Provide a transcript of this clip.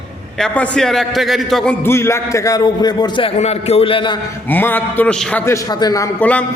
Apache R একটা গাড়ি তখন 2 লাখ টাকার উপরে পড়ছে, এখন আর কেউ নেয় না। মাত্র সাথে সাথে নাম করলাম।